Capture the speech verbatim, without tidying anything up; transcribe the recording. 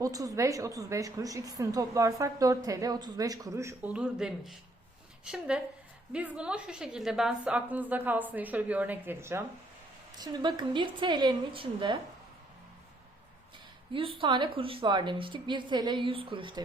otuz beş, otuz beş kuruş. İkisini toplarsak dört T L otuz beş kuruş olur demiş. Şimdi biz bunu şu şekilde, ben size aklınızda kalsın diye şöyle bir örnek vereceğim. Şimdi bakın, bir T L'nin içinde yüz tane kuruş var demiştik. bir T L yüz kuruş demiştik.